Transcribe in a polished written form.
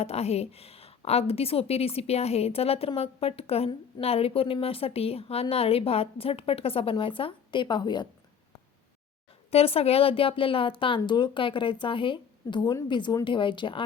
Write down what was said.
आहे. अगदी सोपी रेसिपी आहे. चला तर मग पटकन नारळी पौर्णिमासाठी हा नारळी भात झटपट कसा बनवायचा ते पाहूयात. तर सगळ्यात आधी आपल्याला तांदूळ काय करायचा आहे, धुवून भिजवून ठेवायचे.